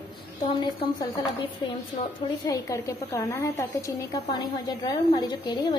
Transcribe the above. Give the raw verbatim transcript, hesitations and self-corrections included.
तो हमने इसका मुसलसल अभी फ्लेम स्लो थोड़ी सी हाई करके पकाना है ताकि चीनी का पानी हो जाए ड्राई और हमारी जो केरी है।